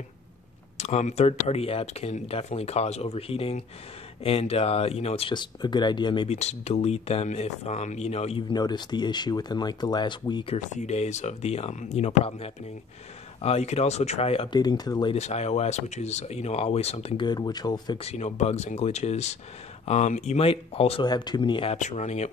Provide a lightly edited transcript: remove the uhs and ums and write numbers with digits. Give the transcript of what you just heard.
Third-party apps can definitely cause overheating, and you know, it's just a good idea maybe to delete them if you know, you've noticed the issue within like the last week or few days of the you know, problem happening. You could also try updating to the latest iOS, which is, you know, always something good, which will fix, you know, bugs and glitches. You might also have too many apps running at